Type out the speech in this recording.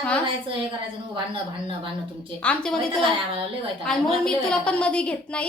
करायचं, हे करायचं, नको भांडणं भांडणं भांडणं तुमचे. वैताग आमच्यामध्ये तुला आलाय आम्हाला, लय वैताग आलाय. मला आणि म्हणून मी तुला पण लय वैताग आलाय. मध्ये घेत नाही.